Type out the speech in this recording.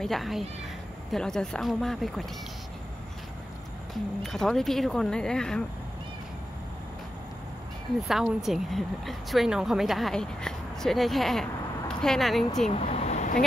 ไม่ได้ เดี๋ยวเราจะเศร้ามากไปกว่านี้ ขอโทษพี่ๆทุกคนนะคะ มันเศร้าจริงๆช่วยน้องเขาไม่ได้ ช่วยได้แค่นั้นจริงๆ